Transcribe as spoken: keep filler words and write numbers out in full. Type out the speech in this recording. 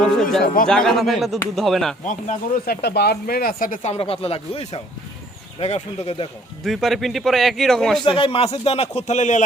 জায়গা না থাকলে তো দুধ হবে না। মকনা গরু চারটা বাদ মেন আর চারটা চামড়া পাতলা লাগবে, বুঝছো? দেখা সুন্দর করে দেখো। দুই পারে পিনটি পরে একই রকম আসছে। কোনো জায়গায় মাছের দানা খোথালে।